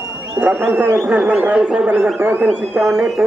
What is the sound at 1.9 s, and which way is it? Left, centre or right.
Speech, right.